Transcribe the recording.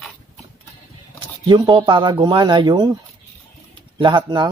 Yun po para gumana yung lahat ng